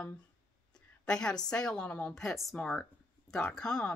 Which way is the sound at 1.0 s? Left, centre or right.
Centre.